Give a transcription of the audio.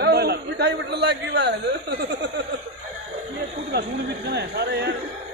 मिठाई बटन लग गई बाहर। ये खुद का सुन भी है सारे यार।